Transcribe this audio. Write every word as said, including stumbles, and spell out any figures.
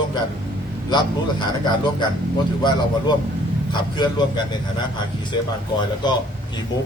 วมกัน รับรู้สถานการณ์ร่วมกันก็ถือว่าเรามาร่วมขับเคลื่อนร่วมกันในฐานะภาคีเซฟบางกลอย แล้วก็พีมูฟ.